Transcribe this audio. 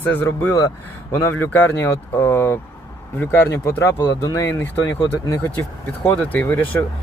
Все зробила. Вона в лікарні потрапила, до неї ніхто не хотів підходити і вирішив.